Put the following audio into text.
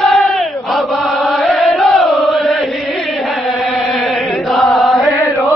हवाएं रो रही है।